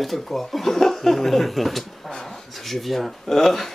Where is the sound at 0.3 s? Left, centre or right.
Centre.